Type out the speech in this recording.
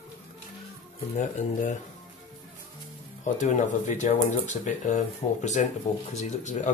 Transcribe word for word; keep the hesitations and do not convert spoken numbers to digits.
And that, and uh, I'll do another video when he looks a bit uh, more presentable, because he looks a bit ugly.